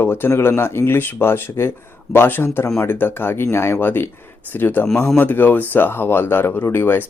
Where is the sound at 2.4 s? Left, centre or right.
Left.